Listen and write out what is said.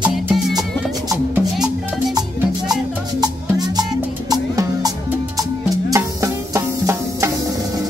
Dentro de mis recuerdos por haberme.